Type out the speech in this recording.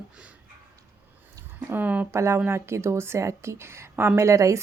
ಪಲಾವ್ನ ಹಾಕಿ, ದೋಸೆ ಹಾಕಿ, ಆಮೇಲೆ ರೈಸ್.